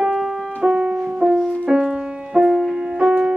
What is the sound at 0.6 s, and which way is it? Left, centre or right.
Music, right.